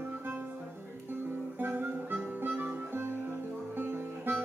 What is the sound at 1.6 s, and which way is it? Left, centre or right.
Music, right.